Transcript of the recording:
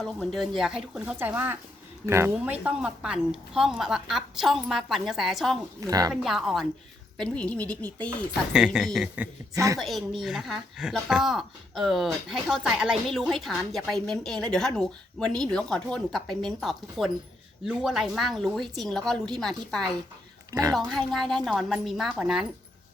ารพเหมือนเดิมอยากให้ทุกคนเข้าใจว่าหนูไม่ต้องมาปั่นห้องมา up ช่องมาปั่นกระแสช่องหนูไม่ปัญญาอ่อน เป็นผู้หญิงที่มี dignity ศักดิ์ศรีมี ช่องตัวเองมีนะคะ แล้วก็ ให้เข้าใจอะไรไม่รู้ให้ถามอย่าไปเม้มเองแล้วเดี๋ยวถ้าหนูวันนี้หนูต้องขอโทษหนูกลับไปเม้มตอบทุกคน รู้อะไรมั่งรู้ให้จริง แล้วก็รู้ที่มาที่ไป ไม่ร้องไห้ง่ายแน่นอนมันมีมากกว่านั้น